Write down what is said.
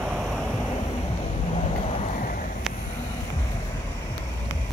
(no speech)